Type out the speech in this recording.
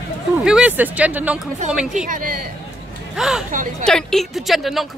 Who is this gender non-conforming peep? Don't eat the gender non-conforming.